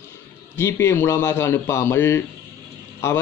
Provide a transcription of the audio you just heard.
GPay மூலமாக அனுப்பாமல் அவர்.